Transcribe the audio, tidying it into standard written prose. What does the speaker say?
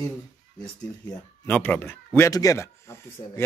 We're still here. No problem. We are together. Up to 7.